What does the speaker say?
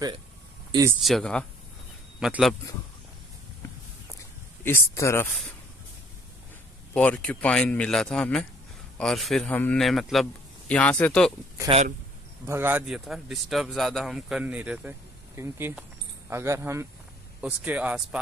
पे इस जगह मतलब इस तरफ पॉर्क्यूपाइन मिला था हमें, और फिर हमने मतलब यहाँ से तो खैर भगा दिया था, डिस्टर्ब ज़्यादा हम कर नहीं रहे थे, क्योंकि अगर हम उसके आसपास।